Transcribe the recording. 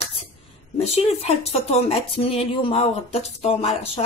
ماشي بحال تفطروا مع 8 اليوم وغدا تفطروا مع 10.